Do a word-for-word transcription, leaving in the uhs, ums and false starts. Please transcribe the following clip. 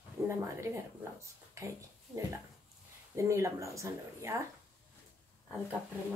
இந்த மாதிரி வரும் ப்ளவுஸ். கை நீளம், இது நீளம் ப்ளவுஸ் ஆண்டபடியா. அதுக்கப்புறமா.